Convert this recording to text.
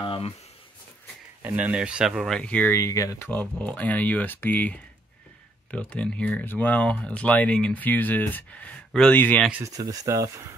And then there's several right here. You got a 12 volt and a USB built in here as well as lighting and fuses. Real easy access to the stuff.